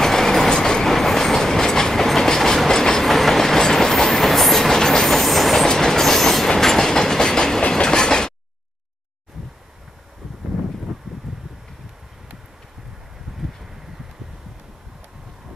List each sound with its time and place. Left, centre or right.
0.0 s train: centre
3.0 s train: centre
5.7 s train: centre
11.3 s a sound: centre